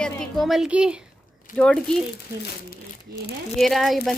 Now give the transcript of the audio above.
कोमल की जोड़ की ये रहा, ये बंद।